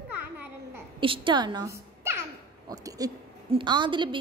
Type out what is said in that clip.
കാണാറുണ്ട്. ഇഷ്ടമാണോ? ഇഷ്ടാണ്. ഓക്കെ. ആദിൽ.